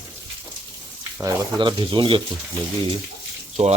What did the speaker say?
साहेबांनी जरा भिजवून घेतो, म्हणजे चोळा.